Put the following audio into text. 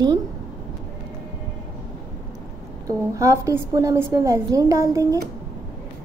तो half tea spoon हम इसमें वैसलीन डाल देंगे।